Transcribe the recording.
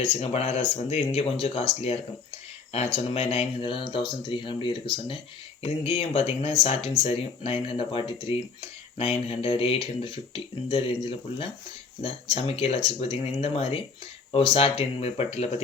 வச்சுங்க. பனாரஸ் வந்து இங்கே கொஞ்சம் காஸ்ட்லியாக இருக்கும். சொன்ன மாதிரி 900, 1300 இருக்குது சொன்னேன். இது இங்கேயும் பார்த்தீங்கன்னா சாட்டின் சாரியும் 943, 900, 850 இந்த ரேஞ்சில் ஃபுல்லாக இந்த சமைக்கையில் வச்சுருக்கு. பார்த்தீங்கன்னா இந்த மாதிரி ஒரு சாட்டின் பட்டில்.